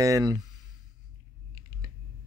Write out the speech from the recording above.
And.